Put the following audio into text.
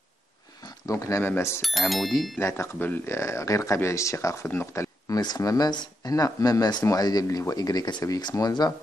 Donc هنا مماس عمودي لا تقبل، غير قابل للاشتقاق في النقطة نصف مماس. هنا مماس المعادلة اللي هو y كتساوي x moins un.